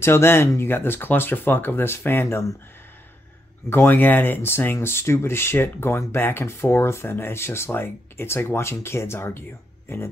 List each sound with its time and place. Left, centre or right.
0.0 s speech: left
3.7 s speech: left